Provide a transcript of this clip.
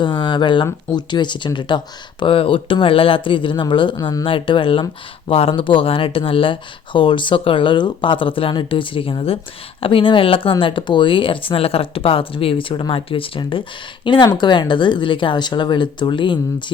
വെള്ളം ഊറ്റി വെച്ചിട്ടുണ്ട് കേട്ടോ. അപ്പോൾ ഒട്ടും വെള്ളമില്ലാത്ത രീതിയിൽ നമ്മൾ നന്നായിട്ട് വെള്ളം വാർന്ന് പോകാനായിട്ട് നല്ല ഹോൾസൊക്കെ ഉള്ളൊരു പാത്രത്തിലാണ് ഇട്ട് വെച്ചിരിക്കുന്നത്. അപ്പോൾ ഇനി വെള്ളമൊക്കെ നന്നായിട്ട് പോയി ഇറച്ചി നല്ല കറക്റ്റ് പാകത്തിന് വേവിച്ച് ഇവിടെ മാറ്റി വെച്ചിട്ടുണ്ട്. ഇനി നമുക്ക് വേണ്ടത് ഇതിലേക്ക് ആവശ്യമുള്ള വെളുത്തുള്ളി, ഇഞ്ചി,